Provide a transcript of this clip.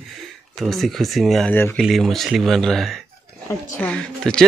तो उसी खुशी में आज आपके लिए मछली बन रहा है। अच्छा। तो चल।